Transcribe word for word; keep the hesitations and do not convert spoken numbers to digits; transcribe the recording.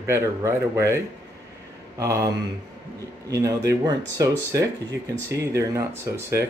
Better right away. Um, you know, they weren't so sick. As you can see, they're not so sick.